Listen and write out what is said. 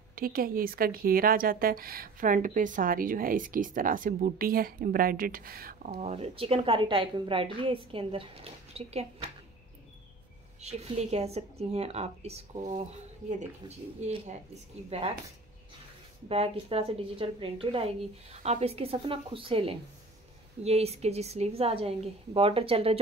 ठीक है, ये इसका घेर आ जाता है। फ्रंट पे सारी जो है इसकी इस तरह से बूटी है एम्ब्रॉयडर्ड और चिकनकारी टाइप एम्ब्रॉयडरी है इसके अंदर। ठीक है, शिफली कह सकती हैं आप इसको। ये देखें जी, ये है इसकी बैक। बैक इस तरह से डिजिटल प्रिंटेड आएगी। आप इसके साथ ना खुस्से लें। ये इसके जी स्लीव्स आ जाएंगे, बॉर्डर चल रहा है।